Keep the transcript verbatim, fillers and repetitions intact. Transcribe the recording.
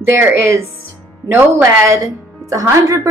There is no lead. It's one hundred